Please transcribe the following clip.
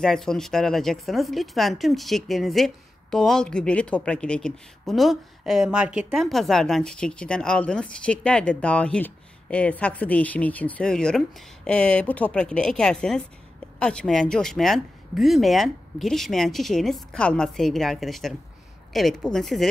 Güzel sonuçlar alacaksınız. Lütfen tüm çiçeklerinizi doğal gübreli toprak ile ekin. Bunu marketten, pazardan, çiçekçiden aldığınız çiçekler de dahil, saksı değişimi için söylüyorum. Bu toprak ile ekerseniz açmayan, coşmayan, büyümeyen, gelişmeyen çiçeğiniz kalmaz sevgili arkadaşlarım. Evet, bugün sizlere